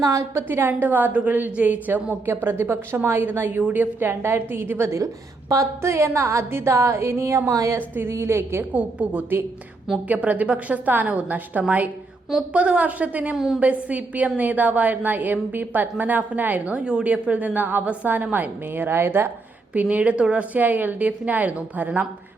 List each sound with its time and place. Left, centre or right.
0.3 s a woman's voice: right
2.2 s a woman's voice: right
4.1 s a woman's voice: right
5.5 s a sound: right
8.0 s a woman's voice: right
8.7 s a woman's voice: right
13.3 s a woman's voice: centre
13.6 s a woman's voice: right
18.9 s a woman's voice: right
19.7 s a woman's voice: right